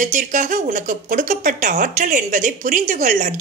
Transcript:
யுத்தத்திற்காக உனக்கு கொடுக்கப்பட்ட ஆற்றல் என்பதை புரிந்து கொள்.